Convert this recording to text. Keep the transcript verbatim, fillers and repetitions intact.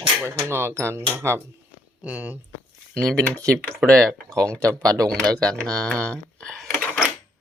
ออกไปข้างนอกกันนะครับ อืม นี่เป็นคลิปแรกของจำปาดงแล้วกันนะ